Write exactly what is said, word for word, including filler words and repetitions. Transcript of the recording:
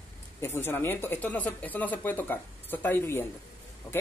De funcionamiento. Esto no se, esto no se puede tocar, esto está hirviendo. ¿Ok?